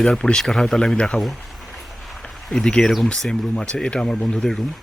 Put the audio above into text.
Weather পরিষ্কার হয় তাহলে আমি দেখাবো। এদিকে এরকম সেম রুম আছে, এটা আমার বন্ধুদের রুম।